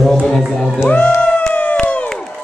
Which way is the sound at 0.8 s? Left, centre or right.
Left.